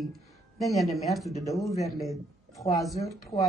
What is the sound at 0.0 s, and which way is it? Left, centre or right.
Speech, centre.